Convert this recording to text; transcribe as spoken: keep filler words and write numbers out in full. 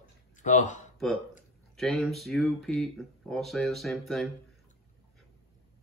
Oh. But James, you, Pete, all say the same thing.